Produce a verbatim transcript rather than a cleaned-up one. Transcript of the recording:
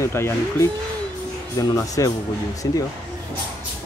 Uta unclick, then una save huko juu, si ndio?